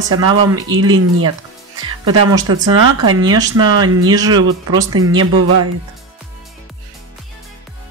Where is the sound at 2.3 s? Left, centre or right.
Centre.